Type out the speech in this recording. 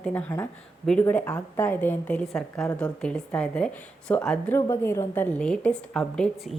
ಹಣ ಬಿಡುಗಡೆ ಆಗ್ತಾ ಇದೆ ಅಂತ ಹೇಳಿ ಸರ್ಕಾರದವರು ತಿಳಿಸ್ತಾ ಇದ್ದಾರೆ. ಸೊ ಅದ್ರ ಬಗ್ಗೆ ಇರುವಂಥ ಲೇಟೆಸ್ಟ್ ಅಪ್ಡೇಟ್ಸ್.